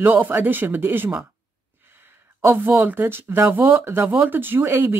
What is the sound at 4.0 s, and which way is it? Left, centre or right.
Speech, centre.